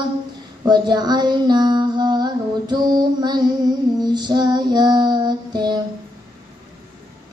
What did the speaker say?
Wa ja'alnaha rujuman lisyayatin.